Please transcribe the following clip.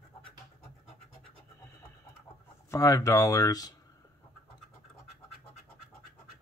$5.